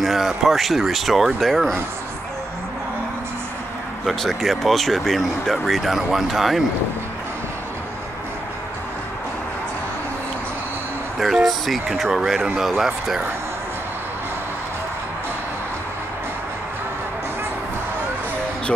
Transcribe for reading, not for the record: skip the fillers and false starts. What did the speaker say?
Partially restored there. Looks like the upholstery had been redone at one time. There's a seat control right on the left there. So